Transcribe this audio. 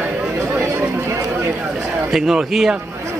Tecnología.